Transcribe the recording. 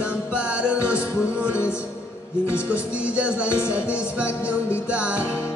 Amparo en los pulmones y en las costillas la insatisfacción vital.